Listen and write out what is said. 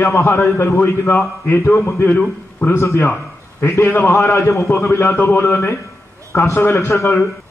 മഹാരാജ്യത്ത് അനുഭവിക്കുന്ന ഏറ്റവും മുന്തിയൊരു പ്രതിസന്ധിയാണ്. ഇന്ത്യ എന്ന മഹാരാജ്യം മുമ്പൊന്നുമില്ലാത്ത പോലെ തന്നെ കർഷക ലക്ഷങ്ങൾ.